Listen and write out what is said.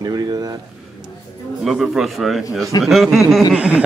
To that? A little bit frustrating, yes.